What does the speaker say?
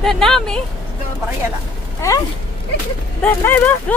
ഇതെന്നാ അമ്മി? ഇതെന്നാ ഇത്?